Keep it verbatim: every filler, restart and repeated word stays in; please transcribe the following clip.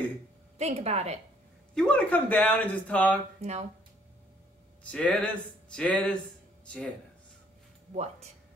Think about it. You want to come down and just talk? No. Janice, Janice, Janice. What?